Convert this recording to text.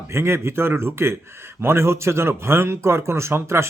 ভেঙে ভিতরে ঢুকে মনে হচ্ছে যেন ভয়ঙ্কর কোনো সন্ত্রাসী।